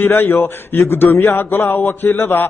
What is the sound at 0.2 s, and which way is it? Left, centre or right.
A man's voice, left.